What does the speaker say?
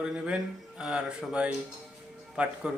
করে নেবেন আর সবাই পাঠ করবেন।